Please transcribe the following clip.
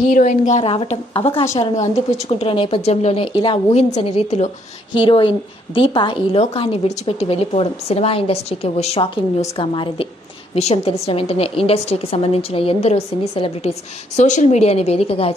హీరోయిన్గా రావటం, అవకాశాలను అందిపుచ్చుకుంటున్న నేపథ్యంలోనే ఇలా ఊహించని రీతిలో హీరోయిన్ దీప ఈ లోకాన్ని విడిచిపెట్టి వెళ్లిపోవడం సినిమా ఇండస్ట్రీకి ఓ షాకింగ్ న్యూస్గా మారింది. విషయం తెలిసిన వెంటనే ఇండస్ట్రీకి సంబంధించిన ఎందరో సినీ సెలబ్రిటీస్ సోషల్ మీడియాని వేదికగా